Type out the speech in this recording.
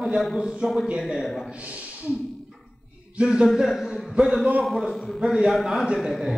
ཡར་འདུག་གཤོག་པ་རྒྱས་བསྡད་ཡོད་པ། དེ་ལ་དེ་བོད་དེ་གློ་བ་ཁོ་ར་བོད་དེ་ཡར་ནང་བྱས་བསྡད་ཡོད།